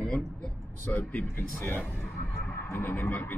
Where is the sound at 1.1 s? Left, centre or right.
Left.